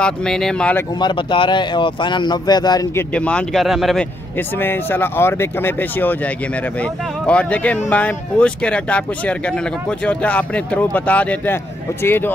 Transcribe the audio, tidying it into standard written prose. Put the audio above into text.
7 महीने मालिक उम्र बता रहे हैं और फाइनल 90,000 इनकी डिमांड कर रहे हैं मेरे भाई। इसमें इंशाल्लाह और भी कमी पेशी हो जाएगी मेरे भाई। और देखिए मैं पूछ के रेट आपको शेयर करने लगा, कुछ होता है अपने थ्रू बता देते हैं वो चीज़।